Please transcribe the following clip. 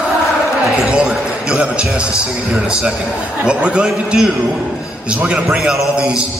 Okay, hold it. You'll have a chance to sing it here in a second. What we're going to do is we're going to bring out all these.